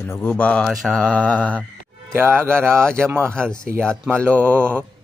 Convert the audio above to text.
తెలుగు భాష. త్యాగరాజ మహర్షి ఆత్మలో.